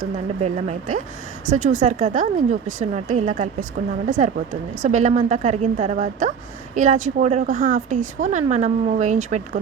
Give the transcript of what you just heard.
బెల్లం అయితే. సో చూసారు కదా, నేను చూపిస్తున్నట్టు ఇలా కలిపేసుకున్నామంటే సరిపోతుంది. సో బెల్లం అంతా కరిగిన తర్వాత ఇలాచీ పౌడర్ ఒక half tea spoon and మనము వేయించి పెట్టుకున్న.